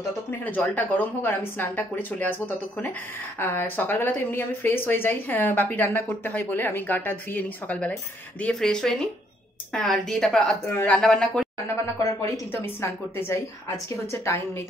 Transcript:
ততক্ষণ এখানে জলটা গরম হোক আর আমি স্নানটা করে চলে আসবো ততক্ষণে। আর সকালবেলা তো এমনি আমি ফ্রেশ হয়ে যাই, বাপি রান্না করতে হয় বলে আমি গাটা ধুয়ে নিই সকালবেলায়, দিয়ে ফ্রেশ হয়ে নিই, আর দিয়ে তারপর রান্না বান্না করি। রান্না বান্না করার পরেই কিন্তু আমি স্নান করতে যাই। আজকে হচ্ছে টাইম নেই।